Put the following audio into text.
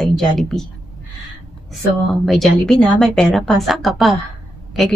Yung Jollibee. So, may Jollibee na, may pera pa. Saan ka pa? Kaya